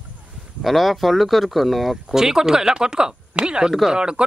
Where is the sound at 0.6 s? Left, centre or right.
Centre.